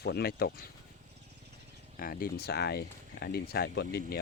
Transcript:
ฝนไม่ตก ดินทรายบนดินเหนียว